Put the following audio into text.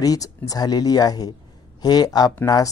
Reach झालेली आहे हे आपणास.